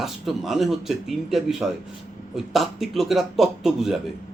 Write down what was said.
রাষ্ট্র মানে হচ্ছে তিনটা বিষয়। ওই তাত্ত্বিক লোকেরা তত্ত্ব বুঝাবে।